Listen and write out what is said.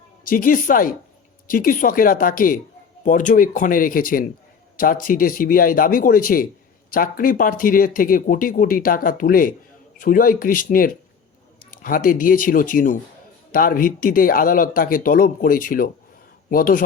চিকিৎসায় চিকিৎসকেরা তাকে পর্যবেক্ষণে রেখেছেন। চার্জশিটে সিবিআই দাবি করেছে, চাকরি প্রার্থীদের থেকে কোটি কোটি টাকা তুলে সুজয় কৃষ্ণের হাতে দিয়েছিল চিনু। তার ভিত্তিতেই আদালত তাকে তলব করেছিল। গত।